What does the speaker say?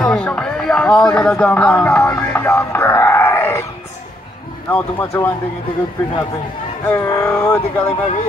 All that I've done wrong. Now too much of one thing ain't good for nothing. Oh, the Maria.